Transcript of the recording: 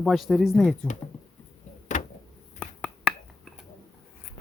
Бачите різницю.